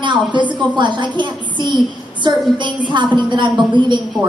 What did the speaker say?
Now, physical flesh, I can't see certain things happening that I'm believing for.